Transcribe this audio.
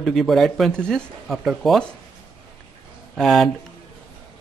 To give a right parenthesis after cos, and